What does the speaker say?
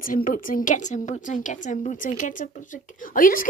And boots and get some boots and get some boots and get some boots. And are you just